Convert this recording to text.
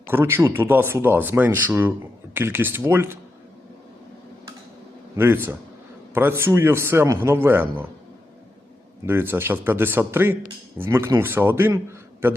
Кручу туди-сюди, зменшую кількість вольт. Дивіться, працює все мгновенно. Дивіться, зараз 53, вмикнувся один.